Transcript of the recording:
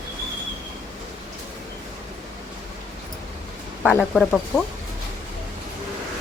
పాలకూర పప్పు.